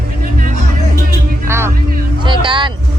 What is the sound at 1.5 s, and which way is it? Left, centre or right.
Music, centre.